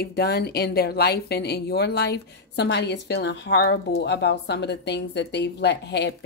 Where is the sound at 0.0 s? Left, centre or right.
Left.